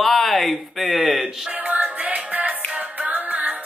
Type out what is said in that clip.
Life, bitch.